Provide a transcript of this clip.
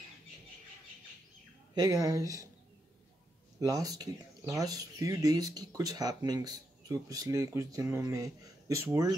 Hey guys, last few days की कुछ happenings जो पिछले कुछ दिनों में इस वर्ल्ड।